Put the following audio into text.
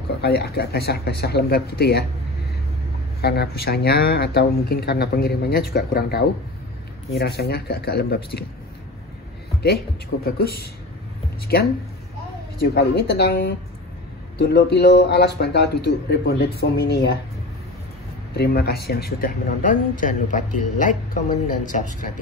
Kok kayak agak basah-basah lembab gitu ya. Karena busanya atau mungkin karena pengirimannya juga kurang tahu. Ini rasanya agak-agak lembab sedikit. Oke, cukup bagus. Sekian video kali ini tentang Dunlopillo alas bantal duduk rebonded foam ini ya. Terima kasih yang sudah menonton. Jangan lupa di like, comment, dan subscribe.